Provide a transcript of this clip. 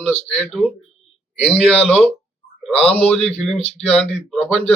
ఉన్న స్టేటు ఇండియాలో Ramoji film city లాంటి ప్రపంచ.